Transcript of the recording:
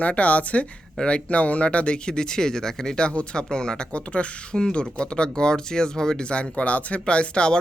ওনাটা আছে রাইট না, ওনাটা দেখিয়ে দিচ্ছি। এই যে দেখেন, এটা হচ্ছে আপনার ওনাটা কতটা সুন্দর, কতটা গর্জিয়াসভাবে ডিজাইন করা আছে। প্রাইসটা আবার।